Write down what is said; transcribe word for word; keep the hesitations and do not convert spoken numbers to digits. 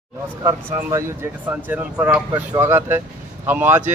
नमस्कार किसान भाइयों, जय किसान चैनल पर आपका स्वागत है। हम आज।